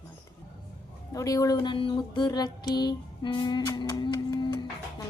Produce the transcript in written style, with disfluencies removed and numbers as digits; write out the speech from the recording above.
ಮಾಡ್ತೀನಿ. ನೋಡಿ, ಇವಳು ನನ್ನ ಮುದ್ದು ಲಕ್ಕಿ. ನಮ್ಮ.